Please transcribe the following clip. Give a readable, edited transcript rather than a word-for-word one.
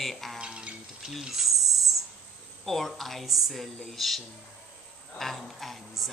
And peace, or isolation and anxiety.